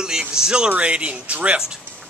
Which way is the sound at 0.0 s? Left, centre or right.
Centre.